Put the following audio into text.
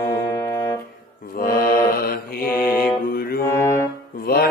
Waheguru.